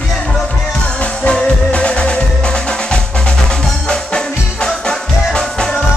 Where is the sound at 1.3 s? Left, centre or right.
Centre.